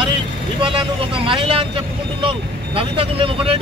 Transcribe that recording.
మరి ఇవాళ నువ్వు ఒక మహిళ అని చెప్పుకుంటున్నావు. కవితకు మేము ఒకటే.